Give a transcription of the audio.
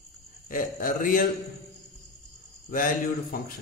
A real valued function.